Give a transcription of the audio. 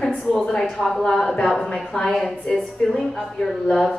Principles that I talk a lot about with my clients is filling up your love